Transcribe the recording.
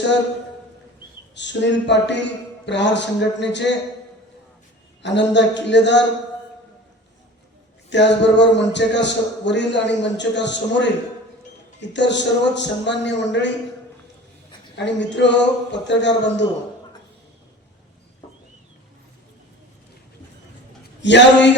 Sir Sunil Patil प्रहार संघटनेचे, आनंदा किल्लेदार, त्याचबरोबर मंचकावरील आणि मंचकासमोरील इतर सर्वच सन्मान्य मंडळी आणि मित्र हो, पत्रकार बंधू, या.